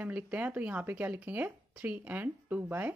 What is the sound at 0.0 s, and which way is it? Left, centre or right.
Speech, centre.